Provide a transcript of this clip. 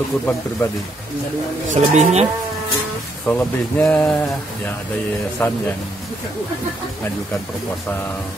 Kurban pribadi. Selebihnya? Selebihnya ya ada yayasan yang mengajukan proposal.